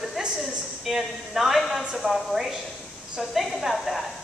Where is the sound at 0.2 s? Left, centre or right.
Centre.